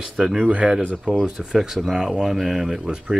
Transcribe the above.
The new head as opposed to fixing that one, and it was pretty